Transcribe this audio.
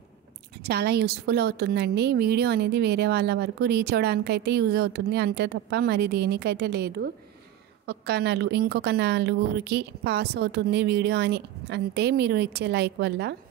చాలా యూస్ఫుల్ అవుతుందండి. వీడియో అనేది వేరే వాళ్ళ వరకు రీచ్ అవడానికైతే యూజ్ అవుతుంది, అంతే తప్ప మరి దేనికైతే లేదు. ఇంకొక నలుగురికి పాస్ అవుతుంది వీడియో అని, అంతే మీరు ఇచ్చే లైక్ వల్ల.